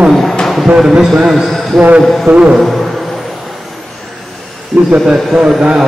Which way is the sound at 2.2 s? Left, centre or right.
Right.